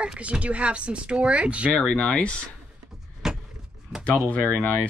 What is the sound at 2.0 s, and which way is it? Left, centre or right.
Speech, left.